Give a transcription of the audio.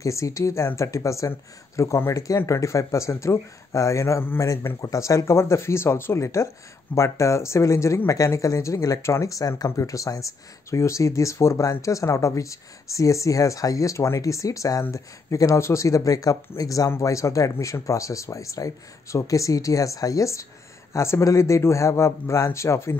KCET and 30% through COMEDK and 25% through management quota. So I'll cover the fees also later, but civil engineering, mechanical engineering, electronics and computer science. So you see these four branches, and out of which CSE has highest 180 seats, and you can also see the breakup exam wise or the admission process wise, right? So KCET has highest. Similarly, they do have a branch of